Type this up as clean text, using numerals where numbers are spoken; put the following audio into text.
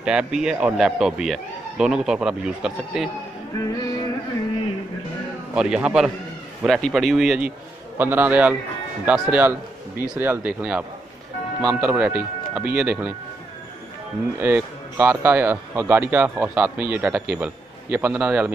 Tab भी है और लैपटॉप भी है, दोनों के तौर पर आप यूज़ कर सकते हैं। और यहाँ पर वैरायटी पड़ी हुई है जी, 15 रियाल, 10 रियाल, 20 रियाल, देख लें आप तमाम तर वैरायटी। अभी ये देख लें कार का और गाड़ी का, और साथ में ये डाटा केबल, ये 15 रियाल में।